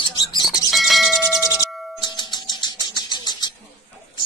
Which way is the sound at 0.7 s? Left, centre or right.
Centre.